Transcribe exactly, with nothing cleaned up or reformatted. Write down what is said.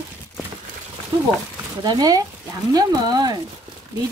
두고, 그 다음에 양념을 미리.